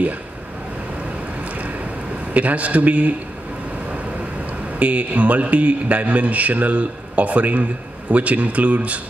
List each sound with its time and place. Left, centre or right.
1.4 s boat: right
2.3 s a man's voice: right
4.7 s a man's voice: right